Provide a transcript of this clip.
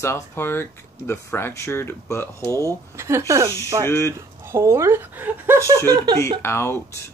South Park, The Fractured But Whole should be out.